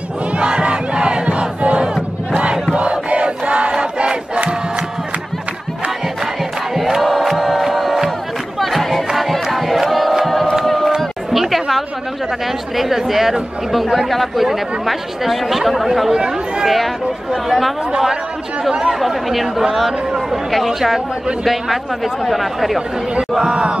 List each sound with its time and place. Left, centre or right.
0.4 s crowd: right
6.7 s crowd: centre
9.8 s music: centre
10.6 s a sound: centre
11.0 s chatter: centre
12.7 s speech: centre
16.1 s speech: right
16.6 s speech: centre
18.6 s speech: centre
18.9 s speech: centre
22.2 s speech: centre
23.5 s a sound: right